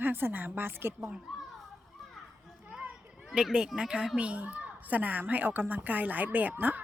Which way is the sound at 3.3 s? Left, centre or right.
Centre.